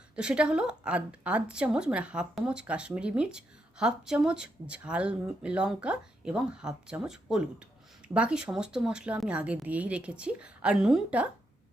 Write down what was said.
তো সেটা হলো আধ চামচ, মানে হাফ চামচ কাশ্মীরি মির্চ, হাফ চামচ ঝাল লঙ্কা এবং হাফ চামচ হলুদ। বাকি সমস্ত মশলা আমি আগে দিয়েই রেখেছি। আর নুনটা